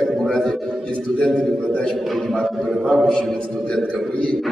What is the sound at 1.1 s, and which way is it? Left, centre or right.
Speech, left.